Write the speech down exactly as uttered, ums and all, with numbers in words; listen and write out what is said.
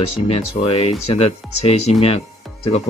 芯片出 A，现在车芯片这个。